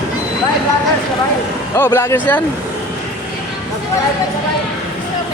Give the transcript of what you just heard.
Bye, vloggers, bye. Oh, vloggers yan.